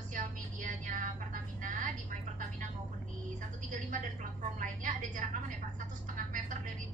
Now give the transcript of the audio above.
Sosial medianya Pertamina, di My Pertamina maupun di 135 dan platform lainnya, ada jarak aman ya Pak, 1,5 meter dari